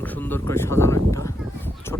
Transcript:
সুন্দর করে সাজানো একটা ছোট্ট।